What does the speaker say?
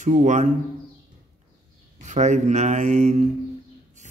2159.